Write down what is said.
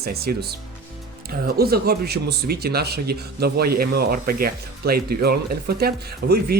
Sidus. У захоплюючому світі нашої нової MMORPG Play to Earn NFT ви.